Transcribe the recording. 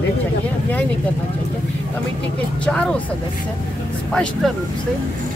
चाहिए, अन्याय नहीं करना चाहिए। कमेटी के चारों सदस्य स्पष्ट रूप से।